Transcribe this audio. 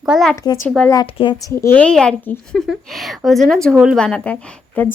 গলা আটকে যাচ্ছে, গলা আটকে যাচ্ছে, এই আর কি। ওই জন্য ঝোল বানাতে হয়। তা।